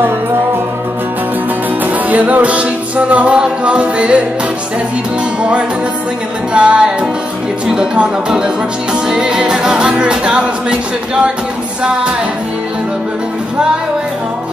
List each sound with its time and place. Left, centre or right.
1.9 s music: right
6.5 s music: right
7.6 s speech: centre
9.0 s music: centre